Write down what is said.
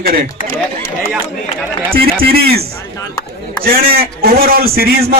કરે. સિરીઝ જેણે ઓવરઓલ સિરીઝમાં.